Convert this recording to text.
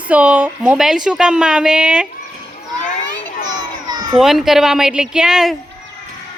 સો mobile શું કામમાં આવે? ફોન કરવામાં. એટલે ક્યાં?